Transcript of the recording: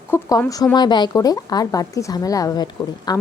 খুব কম সময় ব্যয় করে আর বাড়তি ঝামেলা অ্যাভয়েড করে।